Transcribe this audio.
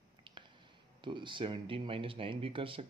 तो 17 माइनस 9 भी कर सकते।